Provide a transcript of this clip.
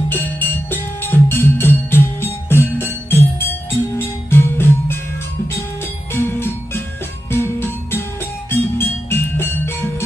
(no speech)